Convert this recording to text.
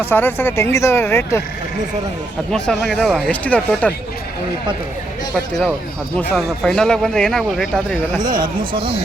ಸಾರ ಸಗಟ್ ಹೆಂಗಿದಾವೆ ರೇಟ್? 13,000. 13,000ದಂಗೆ ಇದಾವ. ಎಷ್ಟಿದಾವೆ ಟೋಟಲ್? 20. 20 ಇದಾವೆ. 13,000 ಫೈನಲಾಗಿ ಬಂದರೆ ಏನಾಗ್ಬೋದು ರೇಟ್ ಆದರೆ ಇವೆಲ್ಲ? 13,000.